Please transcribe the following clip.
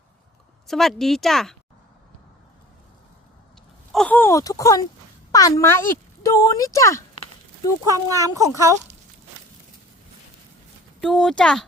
สวัสดีจ้ะ โอ้โห ทุกคน ป่านมาอีก ดูนี่จ้ะ ดูความงามของเขา ดูจ้ะ